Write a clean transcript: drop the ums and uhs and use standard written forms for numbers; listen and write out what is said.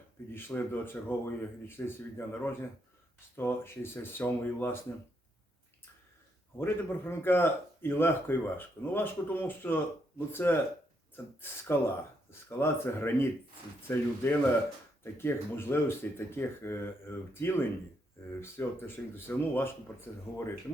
Підійшли до чергової річниці від дня народження, 167-ї, власне. Говорити про Франка і легко, і важко. Ну, важко, тому що, ну, це скала. Скала — це граніт, це людина таких можливостей, таких втілень, все те, що він досягнув, важко про це говорити.